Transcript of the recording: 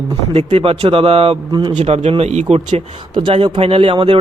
দেখতেই পাচ্ছ দাদা সেটার জন্য করছে। তো যাই হোক, ফাইনালি আমাদের।